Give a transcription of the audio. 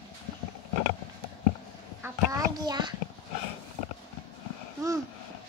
Apalagi ya?